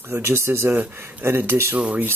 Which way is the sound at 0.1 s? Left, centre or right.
Right.